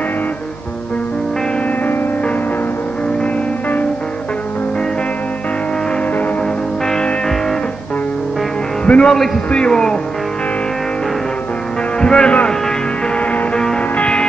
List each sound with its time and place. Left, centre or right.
6.9 s music: centre
8.8 s speech: left
12.0 s music: centre
13.2 s music: left